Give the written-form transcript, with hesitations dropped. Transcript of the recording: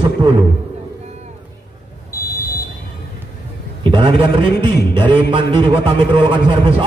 10. Kita nantikan Rindi dari Mandiri Kota Metro lakukan servis.